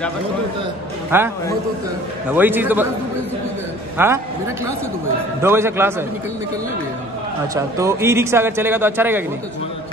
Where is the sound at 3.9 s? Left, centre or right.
Centre.